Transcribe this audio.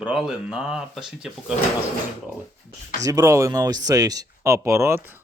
Брали на. Пошліть, я покажу, на що зібрали. Зібрали на ось цей ось апарат.